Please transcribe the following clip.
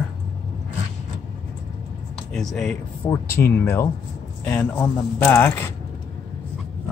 Is a 14 mil, and on the back,